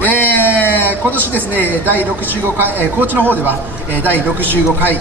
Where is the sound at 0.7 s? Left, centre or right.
Right.